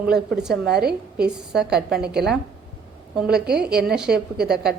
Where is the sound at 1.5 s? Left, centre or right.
Centre.